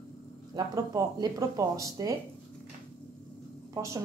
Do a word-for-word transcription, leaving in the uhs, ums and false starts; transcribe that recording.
La propo- le proposte possono